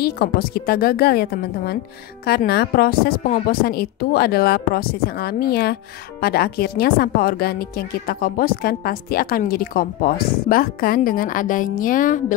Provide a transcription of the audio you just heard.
Kompos kita gagal ya teman-teman. Karena proses pengomposan itu adalah proses yang alamiah. Pada akhirnya sampah organik yang kita komposkan pasti akan menjadi kompos. Bahkan dengan adanya